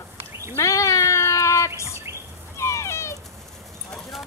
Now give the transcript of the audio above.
Max!